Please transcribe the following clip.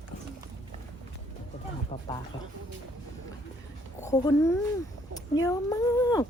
ไปหาป๊าป๊าเขา คน เยอะมาก